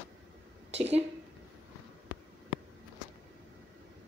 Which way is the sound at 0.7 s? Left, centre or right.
Right.